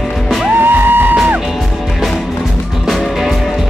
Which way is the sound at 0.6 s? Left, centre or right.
Right.